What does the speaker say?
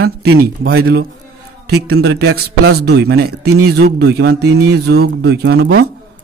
3 বহাই দিলোঁ। ঠিক তেনেদৰে এইটো এক্স প্লাছ 2, মানে 3 যোগ 2 কিমান? 3 যোগ 2 কিমান হ'ব?